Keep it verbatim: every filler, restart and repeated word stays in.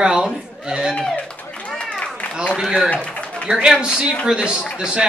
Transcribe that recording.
Brown, and I'll be your your M C for this this